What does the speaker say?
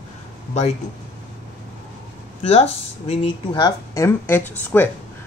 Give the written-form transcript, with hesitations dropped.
by 2. Plus we need to have mh square.